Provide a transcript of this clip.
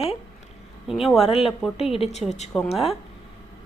நீங்கள் உரலில் போட்டு இடித்து வச்சுக்கோங்க.